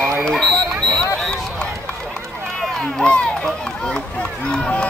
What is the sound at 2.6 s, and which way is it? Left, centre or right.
Run, centre.